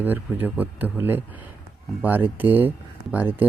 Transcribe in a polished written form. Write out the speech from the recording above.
পুজো করতে হলে বাড়িতে বাড়িতে।